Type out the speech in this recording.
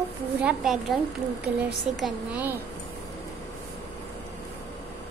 पूरा background blue colour से करना है।